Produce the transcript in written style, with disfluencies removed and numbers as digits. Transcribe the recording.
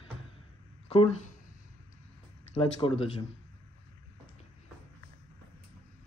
Cool. Let's go to the gym.